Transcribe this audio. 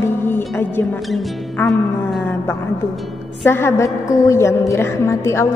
Ajma'in. Amma ba'du. Sahabatku yang dirahmati Allah.